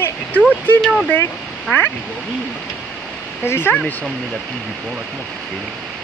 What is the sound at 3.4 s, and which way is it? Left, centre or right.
Speech, left.